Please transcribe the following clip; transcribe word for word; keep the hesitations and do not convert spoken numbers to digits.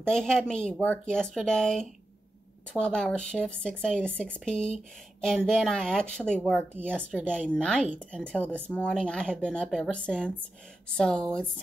They had me work yesterday, twelve hour shift, six A to six P. And then I actually worked yesterday night until this morning. I have been up ever since. So it's